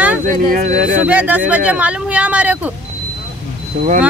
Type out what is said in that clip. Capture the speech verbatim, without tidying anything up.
सुबह दस बजे मालूम हुआ हमारे को। सुबह।